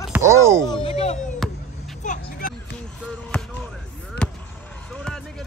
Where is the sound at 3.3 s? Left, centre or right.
Centre.